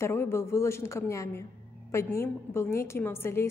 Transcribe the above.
Второй был выложен камнями. Под ним был некий мавзолей.